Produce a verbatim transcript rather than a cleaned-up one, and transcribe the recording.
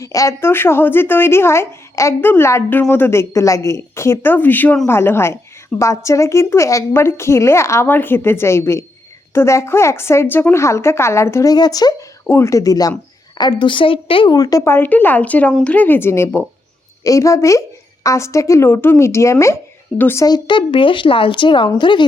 এত সহজে তৈরি হয়, একদম লাড্ডুর মতো দেখতে লাগে, খেতেও ভীষণ ভালো হয়। বাচ্চারা কিন্তু একবার খেলে আবার খেতে চাইবে। তো দেখো, এক সাইড যখন হালকা কালার ধরে গেছে উল্টে দিলাম, আর দু সাইডটাই উল্টে পাল্টে লালচে রং ধরে ভেজে নেব। এইভাবেই আঁচটাকে লো টু মিডিয়ামে দু সাইডটা বেশ লালচে রং ধরে ভেজে।